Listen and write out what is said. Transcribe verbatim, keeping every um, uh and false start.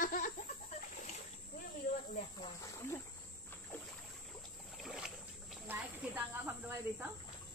Naik kita nggak paham dua itu.